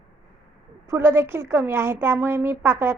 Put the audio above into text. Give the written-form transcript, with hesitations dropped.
फुलं देखील कमी आहे, त्यामुळे मी पाकळ्या.